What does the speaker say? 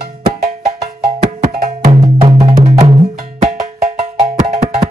(no speech)